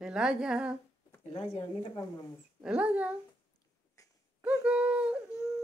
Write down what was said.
Elaya. Elaya, mira pa mamus. Elaya. Cucú.